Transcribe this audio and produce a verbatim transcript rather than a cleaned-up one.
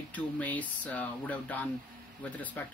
Two MACE uh, would have done with respect.